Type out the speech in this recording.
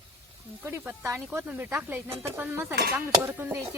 कढीपत्ता आणि कोथिंबीर टाकल्याच्या नंतर पण मसाले चांगले परतून द्यायचे.